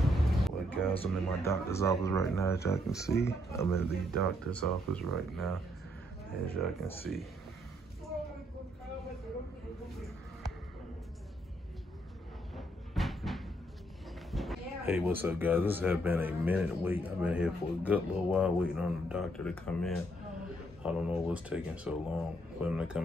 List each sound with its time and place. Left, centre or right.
0.1 s music: centre
0.9 s speech: centre
6.6 s speech: centre
12.5 s train: centre
14.3 s speech: centre